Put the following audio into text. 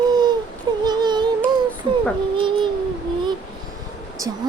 Super.